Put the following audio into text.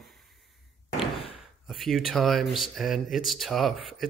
A few times, and it's tough.